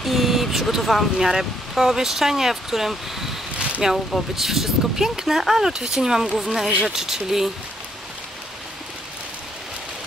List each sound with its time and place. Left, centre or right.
0.0 s speech: centre
3.5 s a sound: right
4.4 s speech: centre